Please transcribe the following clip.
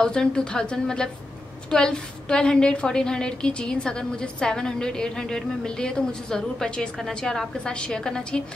1000 2000 मतलब 1200 1400 की जीन्स अगर मुझे 700 800 में मिल रही है तो मुझे ज़रूर परचेज़ करना चाहिए और आपके साथ शेयर करना चाहिए।